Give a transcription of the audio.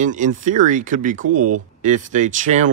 In theory, could be cool if they channel.